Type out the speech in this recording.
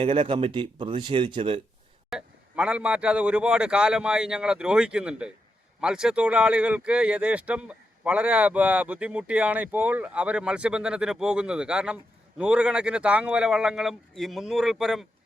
മേഖലാ കമ്മിറ്റി പ്രതിഷേധിച്ചത്. മണൽ മാറ്റാതെ ഒരുപാട് കാലമായി ഞങ്ങളെ ദ്രോഹിക്കുന്നുണ്ട്. മത്സ്യത്തൊഴിലാളികൾക്ക് യഥേഷ്ടം വളരെ ബുദ്ധിമുട്ടിയാണ് ഇപ്പോൾ അവർ മത്സ്യബന്ധനത്തിന് പോകുന്നത്. കാരണം നൂറുകണക്കിന് താങ്ങുവല വള്ളങ്ങളും ഈ 300-ൽ പരം